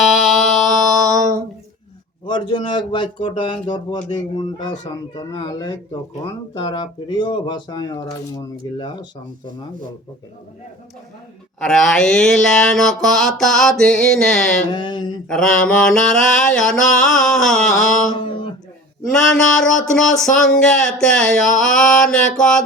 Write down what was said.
অর্জুনেক বাক্যটায় দ্রৌপদীক মনটা সান্ত্বনা আলেক, তখন তারা প্রিয় ভাষায় ওরাক মন গিলা সান্ত্বনা গল্প কেলেক। আর আইলেন কত দিনে রাম নারায়ণ, নানা রত্ন সঙ্গেতে অনেক।